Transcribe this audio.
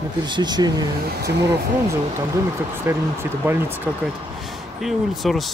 На пересечении Тимура Фрунзе, вот там домик такой старенький, это больница какая-то, и улица.